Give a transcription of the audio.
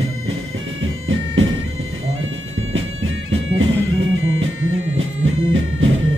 और।